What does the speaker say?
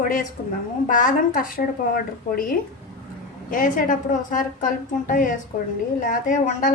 పొడి వేసుకుందాము. బాదం కస్టర్డ్ పౌడర్ పొడి వేసేటప్పుడు ఒకసారి కలుపుకుంటూ వేసుకోండి, లేకపోతే ఉండలు.